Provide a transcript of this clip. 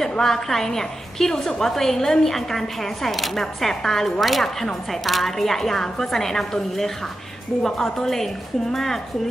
กิดว่าใครเนี่ยที่รู้สึกว่าตัวเองเริ่มมีอาการแพ้แสงแบบแสบตาหรือว่าอยากถนอมสายตาระยะยาวก็จะแนะนำตัวนี้เลยค่ะ Blue Box Auto Lens คุ้มมากคุ้ม